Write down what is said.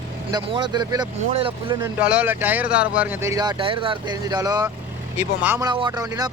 இந்த மூலத்தில் மூளையில் புல்லு நின்றாலோ இல்லை டயர் தார பாருங்க தெரியுதா, டயர் தார தெரிஞ்சிட்டாலோ இப்போ மாமலா ஓட்டுற வண்டினா.